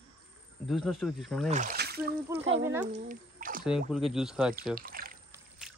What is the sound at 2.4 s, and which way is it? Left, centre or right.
Speech, right.